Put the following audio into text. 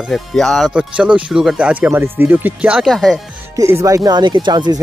से प्यार। तो चलो शुरू करते हैं आज की हमारी इस वीडियो की क्या क्या है कि इस बाइक में आने के चांसेस।